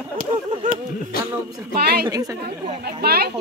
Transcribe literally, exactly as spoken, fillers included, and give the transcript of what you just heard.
Bye. Bye.